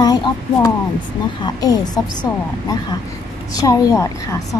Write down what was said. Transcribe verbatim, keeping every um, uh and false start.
Nine of Wands นะคะ Ace of Swords นะคะ Chariot ค่ะ